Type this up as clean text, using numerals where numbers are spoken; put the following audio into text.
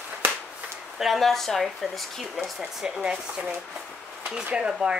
But I'm not sorry for this cuteness that's sitting next to me. He's gonna bark.